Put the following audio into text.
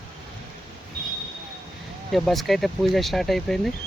ఇక బస్కి అయితే పూజ స్టార్ట్ అయిపోయింది.